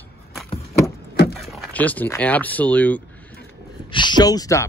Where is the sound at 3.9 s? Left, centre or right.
Centre.